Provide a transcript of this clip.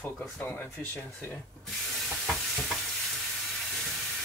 Focused on efficiency.